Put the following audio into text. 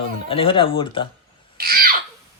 അല്ലെങ്കിൽ ഒരു അവ കൊടുത്താ.